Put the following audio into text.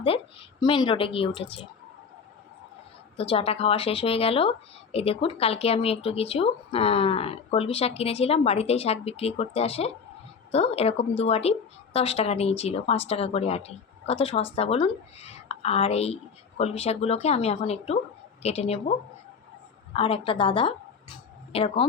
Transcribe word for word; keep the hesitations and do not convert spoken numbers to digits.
Main রোডে গিয়ে উঠেছে। তো চাটা খাওয়া শেষ হয়ে গেল। এই দেখুন, কালকে আমি একটু কিছু কলমি শাক কিনেছিলাম, বাড়িতেই শাক বিক্রি করতে আসে। তো এরকম দু আটি দশ টাকা নিয়েছিল, পাঁচ টাকা করে আটি, কত সস্তা বলুন। আর এই কলমি শাকগুলোকে আমি এখন একটু কেটে নেব। আর একটা দাদা এরকম।